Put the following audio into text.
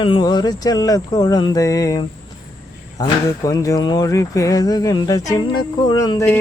ஒரு செல்ல குழந்தை, அங்கு கொஞ்சம் மொழி பேசுகின்ற சின்ன குழந்தை.